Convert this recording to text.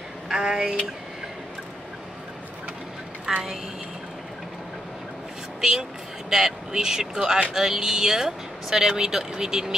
I think that we should go out earlier so that we didn't.